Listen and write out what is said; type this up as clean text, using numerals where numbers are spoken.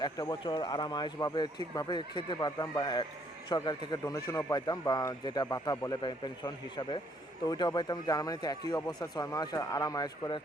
একটা বছর আরাম আয়েশভাবে ঠিকভাবে খেতে পারতাম বা সরকার থেকে ডোনেশনও পাইতাম, বা যেটা ভাতা বলে পেনশন হিসাবে, তো ওইটাও পাইতাম। জার্মানিতে একই অবস্থা, 6 মাস আরাম আয়েশ করে।